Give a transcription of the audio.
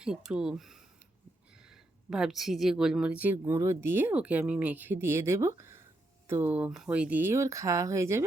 একটু ভাবছি যে গোলমরিচের গুঁড়ো দিয়ে ওকে আমি মেখে দিয়ে দেব, তো ওই দিয়েই ওর খাওয়া হয়ে যাবে।